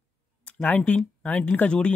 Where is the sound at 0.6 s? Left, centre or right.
Left.